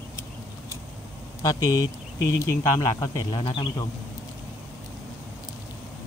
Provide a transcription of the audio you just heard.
ถ้าตีจริงๆตามหลักก็เสร็จแล้วนะท่านผู้ชม